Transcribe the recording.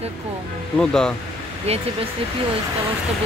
Какому? Ну да. Я тебя слепила из того, что